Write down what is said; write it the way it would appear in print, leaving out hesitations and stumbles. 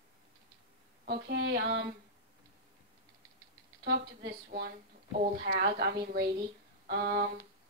Okay, talk to this one, old hag, I mean lady.